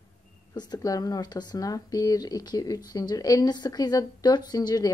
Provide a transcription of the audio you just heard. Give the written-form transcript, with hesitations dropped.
Fıstıklarımın ortasına 1, 2, 3 zincir. Elini sıkıysa 4 zincir de.